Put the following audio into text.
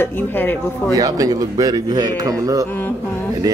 You had it before. Yeah, I think it looked better if you had it coming up. And then.